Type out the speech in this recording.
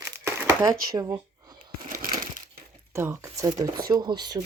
Печиво. Так, це до цього сюди.